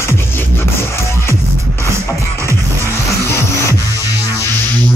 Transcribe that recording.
(no speech)